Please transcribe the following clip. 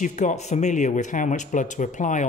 You've got familiar with how much blood to apply